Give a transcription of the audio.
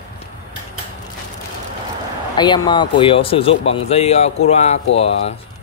Anh em chủ yếu sử dụng bằng dây Cura của.